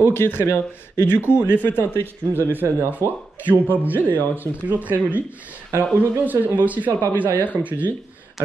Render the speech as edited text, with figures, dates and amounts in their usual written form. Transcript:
Ok, très bien. Et du coup, les feux teintés que tu nous avais fait la dernière fois, qui n'ont pas bougé d'ailleurs, hein, qui sont toujours très jolis. Alors aujourd'hui, on va aussi faire le pare-brise arrière, comme tu dis.